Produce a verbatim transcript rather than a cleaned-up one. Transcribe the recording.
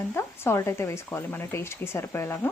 అంతా సాల్ట్ అయితే వేసుకోవాలి మన టేస్ట్కి సరిపోయేలాగా.